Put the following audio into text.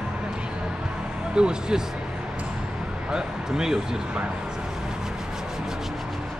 It was just, to me, it was just balancing. You know.